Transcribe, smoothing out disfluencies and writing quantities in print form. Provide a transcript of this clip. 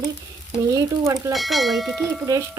మీ YouTube Vantalakka వైటికి. ఇప్పుడు.